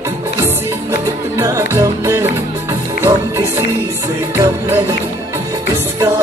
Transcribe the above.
किसी में इतना दम नहीं, हम किसी से कम नहीं। इसका।